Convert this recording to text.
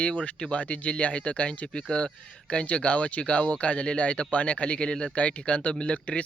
अतिवृष्टीबाधित जिल्हे आहेत. काहींचे पिकं, काहींचे गावाची गावं काय झालेले आहेत, पाण्याखाली गेलेले आहेत. काही ठिकाण तर मिलिटरी.